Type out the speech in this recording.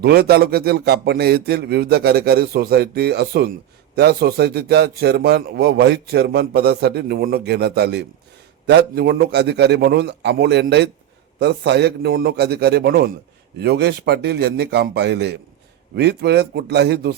धुळे तालुक्यातील कापडणे येथील विविध कार्यकारी सोसायटी असून त्या सोसायटीच्या चेअरमन व व्हाईस चेअरमन पदासाठी निवडणूक घेण्यात आली. त्यात निवडणूक अधिकारी म्हणून अमोल एंडाईत तर सहाय्यक निवडणूक अधिकारी म्हणून योगेश पाटील यांनी काम पाहिले. विहित वेळेत कुठलाही दुसरा